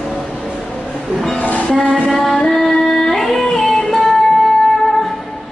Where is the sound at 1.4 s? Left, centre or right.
Left.